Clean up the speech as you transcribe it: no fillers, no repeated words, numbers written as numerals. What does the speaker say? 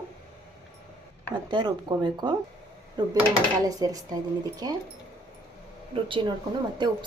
ಮತ್ತೆ ರುಬ್ಕೋಬೇಕು. ರುಬ್ಬಿರೋ ಮಸಾಲೆ ಸೇರಿಸ್ತಾ ಇದ್ದೀನಿ ಇದಕ್ಕೆ. ರುಚಿ ನೋಡಿಕೊಂಡು ಮತ್ತೆ ಉಪ್ಪು.